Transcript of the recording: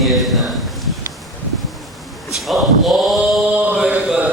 Niyetine. Allahu Ekber.